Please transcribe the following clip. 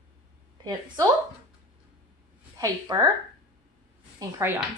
Pencil, paper, and crayons.